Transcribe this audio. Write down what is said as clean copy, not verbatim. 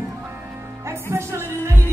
Especially the ladies.